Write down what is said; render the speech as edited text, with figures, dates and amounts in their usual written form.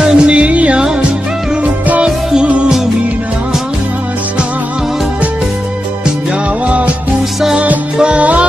Nia' rupaku minasa, nyawaku sappa.